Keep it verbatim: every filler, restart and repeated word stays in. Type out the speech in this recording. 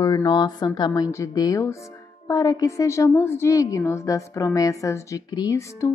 Por nós, Santa Mãe de Deus, para que sejamos dignos das promessas de Cristo.